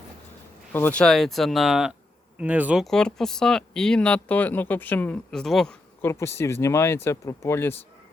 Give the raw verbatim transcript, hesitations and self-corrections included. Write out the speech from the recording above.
Получається, на низу корпуса і на той, ну, в общем, з двох корпусів знімається прополіс.